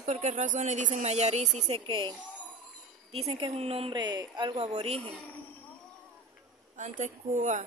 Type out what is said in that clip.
¿Por qué razón le dicen Mayarí? Sí sé que dicen que es un nombre algo aborigen. Antes Cuba.